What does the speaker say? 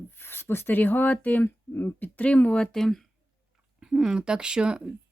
спостерігати, підтримувати. Так що.